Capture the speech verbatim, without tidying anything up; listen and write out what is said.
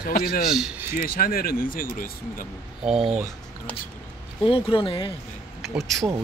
저기는 뒤에 샤넬은 은색으로 했습니다. 뭐 어, 그런 식으로. 오, 그러네. 어 추워.